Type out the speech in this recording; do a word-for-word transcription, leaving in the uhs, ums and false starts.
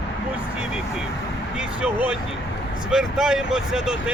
в усі віки. І сьогодні звертаємося до Тебе.